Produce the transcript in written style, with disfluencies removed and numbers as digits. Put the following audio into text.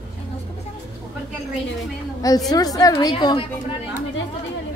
Porque el rey es menos. El sur es rico.